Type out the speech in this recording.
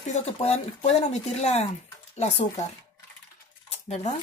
Pido que pueden omitir la azúcar, ¿verdad?